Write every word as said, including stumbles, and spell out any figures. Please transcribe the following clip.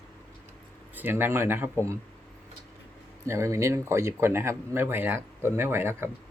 เสียงดังหน่อยนะครับผม อย่าไปมีนิดนึงขอหยิบก่อนนะครับ ไม่ไหวแล้วทนไม่ไหวแล้วครับ